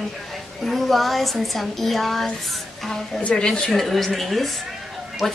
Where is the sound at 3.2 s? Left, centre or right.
Left.